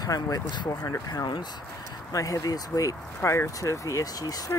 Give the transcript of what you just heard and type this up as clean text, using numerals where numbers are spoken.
Time weight was 400 pounds. My heaviest weight prior to VSG